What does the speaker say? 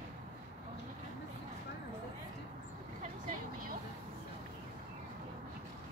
看一下有没有。